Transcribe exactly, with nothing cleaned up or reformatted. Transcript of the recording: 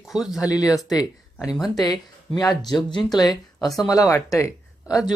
खुश झालेली असते आणि म्हणते, मी आज जग जिंकलंय असं मला वाटतंय. अर्जुन.